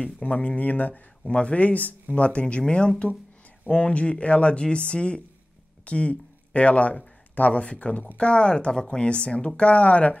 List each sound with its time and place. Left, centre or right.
0.0 s speech: left